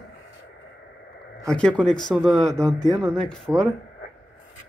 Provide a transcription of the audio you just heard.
Aqui a conexão da antena, né, aqui fora.